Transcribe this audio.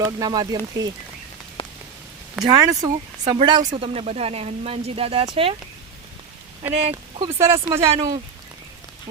બ્લોગના માધ્યમથી જાણશું, સંભળાવશું તમને બધાને. હનુમાનજી દાદા છે અને ખૂબ સરસ મજાનું.